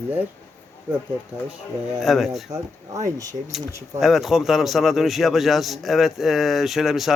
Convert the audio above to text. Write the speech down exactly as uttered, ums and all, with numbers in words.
Röportaj veya Evet. mülakat aynı şey bizim için fark etmez. Evet komutanım, sana dönüşü yapacağız. Evet, e, şöyle misafir.